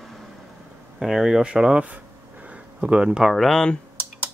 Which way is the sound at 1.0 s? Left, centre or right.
Centre.